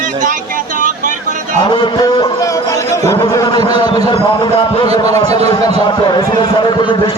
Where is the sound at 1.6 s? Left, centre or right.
Centre.